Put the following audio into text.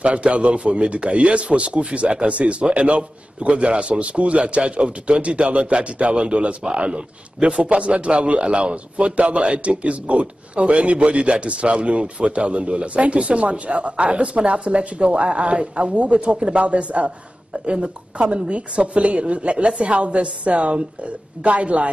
5,000 for medical. Yes, for school fees, I can say it's not enough because there are some schools that charge up to $20,000, $30,000 per annum. But for personal traveling allowance, 4,000 I think is good for anybody that is traveling with $4,000. Thank you so much. At this point, I have to let you go. I will be talking about this in the coming weeks. Hopefully, let's see how this guideline.